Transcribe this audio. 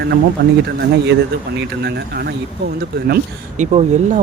என்னமோ பண்ணிக்கிட்டு இருந்தாங்க, எது எதோ பண்ணிக்கிட்டு இருந்தாங்க. ஆனால் இப்போ வந்து பார்த்தீங்கன்னா இப்போ எல்லா